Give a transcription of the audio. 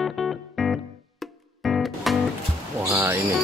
Wah, ini.